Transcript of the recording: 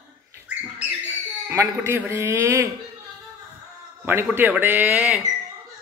മണിക്കുട്ടി എവിടെ? മണിക്കുട്ടി എവിടെ?